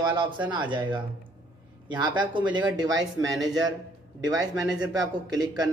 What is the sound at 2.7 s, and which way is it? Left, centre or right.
Speech, centre.